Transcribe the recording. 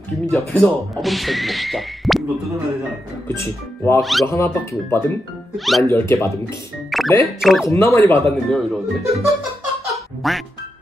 김민지 앞에서 아무렇지 않게 먹자. 좀 더 뜯어내야 되지 않을까요? 그치. 와, 그거 하나밖에 못 받음? 난 10개 받음. 네? 저 겁나 많이 받았는데요 이러는데.